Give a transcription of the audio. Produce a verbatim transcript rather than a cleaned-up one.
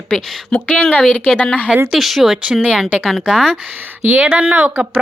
ముఖ్యంగా వీరికి ఏదన్నా హెల్త్ ఇష్యూ వచ్చింది అంటే కనుక ఏదన్నా ఒక.